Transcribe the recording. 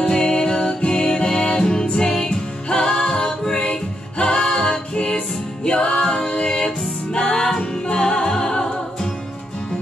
Little give and take, a break, a kiss, your lips, my mouth.